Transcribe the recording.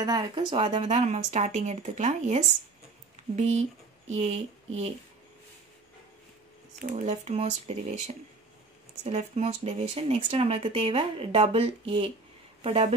தான் இருக்குது. ஸோ அதை தான் நம்ம ஸ்டார்டிங் எடுத்துக்கலாம். S B A A. So left most derivation. So left most derivation. Next நம்மளுக்கு தேவை டபுள் ஏ. இப்போ டபுள்